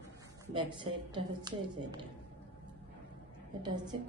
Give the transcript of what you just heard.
Back সাইডটা হচ্ছে এই যে এটা, এটা হচ্ছে।